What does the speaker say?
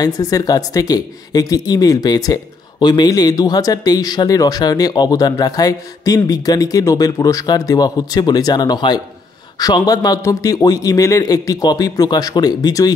সায়েন্সেসের কাছ থেকে একটি ইমেইল পেয়েছে। ওই মেইলে 2023 সালে রসায়নে অবদান রাখায় তিন বিজ্ঞানীকে নোবেল পুরস্কার দেওয়া হচ্ছে বলে জানানো হয়। সংবাদ মাধ্যমটি ওই ইমেলের একটি কপি প্রকাশ করে বিজয়ী।